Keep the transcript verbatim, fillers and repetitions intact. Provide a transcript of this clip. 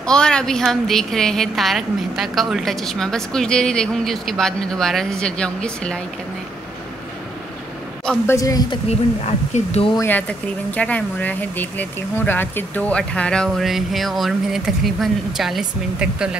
और अभी हम देख रहे हैं तारक मेहता का उल्टा चश्मा। बस कुछ देर ही देखूंगी, उसके बाद मैं दोबारा से चल जाऊंगी सिलाई करने। अब बज रहे हैं तकरीबन रात के दो या तकरीबन क्या टाइम हो रहा है देख लेती हूँ। रात के दो अठारह हो रहे हैं और मैंने तकरीबन चालीस मिनट तक तो।